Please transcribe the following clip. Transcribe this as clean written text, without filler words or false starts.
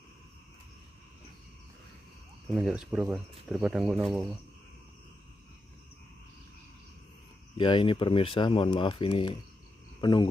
Menjadi sepuro, Bang, daripada ngono apa-apa. Ya ini pemirsa, mohon maaf ini penunggu.